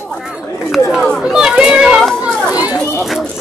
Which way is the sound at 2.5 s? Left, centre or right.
Centre.